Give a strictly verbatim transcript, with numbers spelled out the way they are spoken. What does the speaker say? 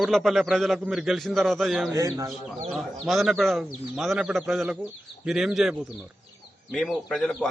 ఊర్లపల్లె ప్రజలకు మీరు గెలిచిన తర్వాత ఏం, మాదన్నపేట మాదన్నపేట ప్రజలకు మీరు ఏం చేయబోతున్నారు? మేము ప్రజలకు.